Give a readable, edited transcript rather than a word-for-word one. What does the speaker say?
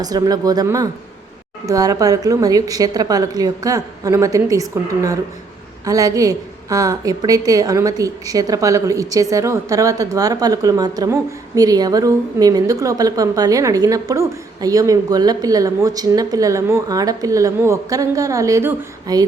పాసురంలో గోదమ్మ ద్వారపాలకులు మరియు క్షేత్రపాలకుల యొక్క అనుమతిని తీసుకుంటున్నారు. అలాగే ఎప్పుడైతే అనుమతి క్షేత్రపాలకులు ఇచ్చేశారో తర్వాత ద్వారపాలకులు మాత్రము మీరు ఎవరు, మేము ఎందుకు లోపలికి పంపాలి అని అడిగినప్పుడు, అయ్యో మేము గొల్ల పిల్లలము, చిన్న పిల్లలము, ఆడపిల్లలము, ఒక్కరంగా రాలేదు,